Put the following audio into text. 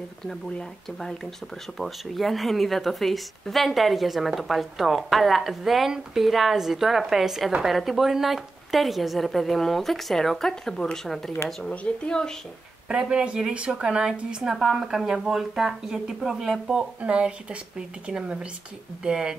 Εδώ την αμπούλα και βάλ την στο πρόσωπό σου για να ενυδατωθείς. Δεν τέριαζε με το παλτό, αλλά δεν πειράζει. Τώρα πες εδώ πέρα τι μπορεί να τέριαζε, ρε παιδί μου. Δεν ξέρω, κάτι θα μπορούσε να ταιριάζει όμως, γιατί όχι. Πρέπει να γυρίσει ο Κανάκης να πάμε καμιά βόλτα, γιατί προβλέπω να έρχεται σπίτι και να με βρίσκει dead.